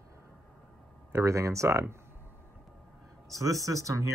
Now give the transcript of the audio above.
Everything inside. So this system here.